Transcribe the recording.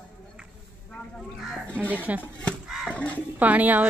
देखें, पानी आवे।